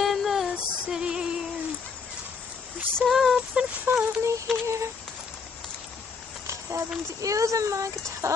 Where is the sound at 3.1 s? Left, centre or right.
Centre.